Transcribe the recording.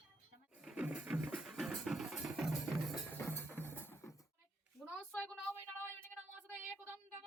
গুণস্বয় Gunamoy Narayan namaste Ekdanta.